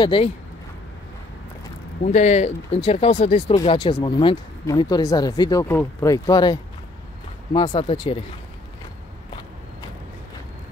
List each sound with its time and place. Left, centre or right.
0.0 s speech: centre
2.0 s speech: left